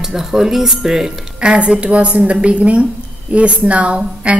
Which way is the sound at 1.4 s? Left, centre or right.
Right.